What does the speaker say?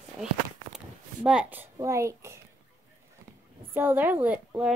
Sorry. But, like, so they're learning.